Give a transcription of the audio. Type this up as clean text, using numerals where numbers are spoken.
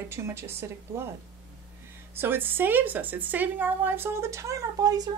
Too much acidic blood. So it saves us. It's saving our lives all the time. Our bodies are